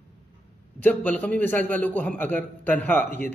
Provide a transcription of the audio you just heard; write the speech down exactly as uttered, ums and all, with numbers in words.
जब बलगमी मिजाज वालों को हम अगर तन्हा ये।